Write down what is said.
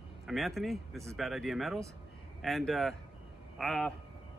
I'm Anthony, this is Bad Idea Metals, and